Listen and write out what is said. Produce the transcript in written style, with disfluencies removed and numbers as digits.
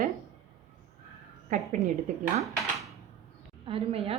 Cut பண்ணி எடுத்துக்கலாம். அருமையாக.